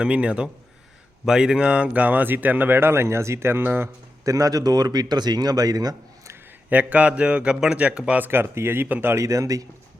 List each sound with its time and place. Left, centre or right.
0.0 s a man's voice: centre
4.3 s a man's voice: right
6.7 s a man's voice: centre
8.3 s speech: right
9.1 s a man's voice: right